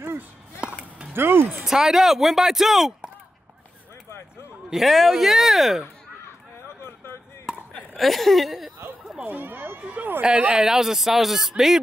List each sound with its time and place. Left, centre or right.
1.1 s speech: right
1.7 s speech: centre
4.6 s a man's voice: centre
7.5 s chop: centre
7.9 s a man's voice: centre
9.2 s speech: right
10.6 s speech: centre